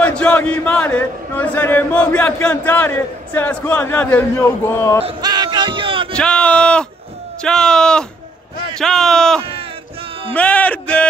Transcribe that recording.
Giochi male, noi saremo qui a cantare, sei la squadra del mio cuore. Ciao! Ciao! Ciao! Merde!